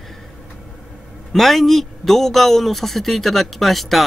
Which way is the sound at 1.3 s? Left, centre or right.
Centre.